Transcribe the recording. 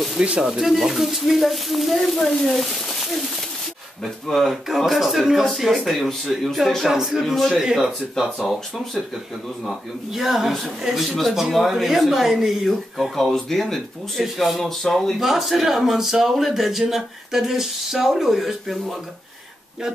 Visādi. Dzenīkungs mīļais, nevajag. Bet Kaut kas tur notiek. Kas te jums tiešām, Kaut kas tur jums šeit notiek. Tāds augstums ir, kad uznāk jums? Jā, es šito vismaz par laimi dzīvokli jums ir iemainīju. Kaut kā uz dienvidu pusi, kā no saulītes. Vasarā man saule dedzina, tad es sauļojos pie loga. Ja.